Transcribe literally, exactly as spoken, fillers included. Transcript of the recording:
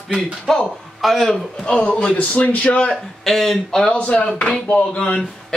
Be oh, I have oh like a slingshot, and I also have a paintball gun.